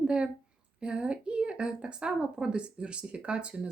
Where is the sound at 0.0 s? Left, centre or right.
Right.